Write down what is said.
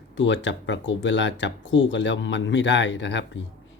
ตัวจับประกบเวลาจับคู่กันแล้วมันไม่ได้นะครับนี่